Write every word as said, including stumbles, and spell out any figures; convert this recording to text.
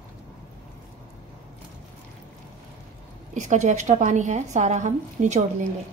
इसका जो एक्स्ट्रा पानी है सारा हम निचोड़ लेंगे।